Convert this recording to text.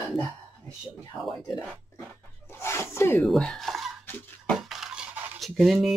I show you how I did it. So, what you're going to need.